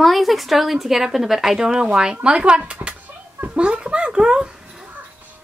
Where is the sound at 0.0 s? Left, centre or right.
Centre.